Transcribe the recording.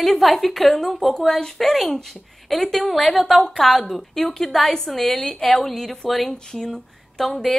Ele vai ficando um pouco mais diferente. Ele tem um leve atalcado e o que dá isso nele é o lírio florentino. Então